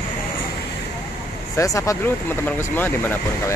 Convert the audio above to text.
Saya sapa dulu teman-temanku semua dimanapun kalian.